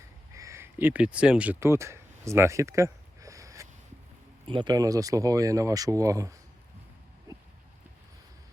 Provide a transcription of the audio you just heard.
І під цим же тут знахідка. Напевно, заслуговує на вашу увагу.